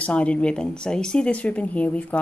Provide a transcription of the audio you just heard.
Sided ribbon. So you see this ribbon here, we've got.